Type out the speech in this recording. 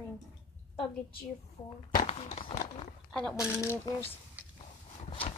I'll get you 4, 2, 7. I don't want any of yours.